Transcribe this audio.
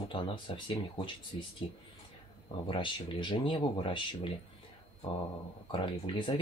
Она совсем не хочет цвести. Выращивали Женеву, выращивали королеву Елизавету.